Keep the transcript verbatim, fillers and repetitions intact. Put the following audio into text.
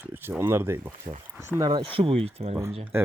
Şey, onlar değil bak ya. Şunlardan şu bu büyük ihtimal bence. Evet.